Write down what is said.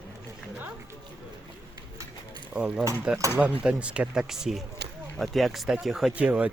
О, лондонське таксі. От я, кстати, хотів.